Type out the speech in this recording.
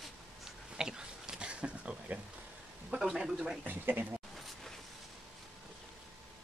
Thank you. Oh my God. Put those man boobs away.